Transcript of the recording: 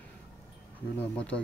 Rü la macha.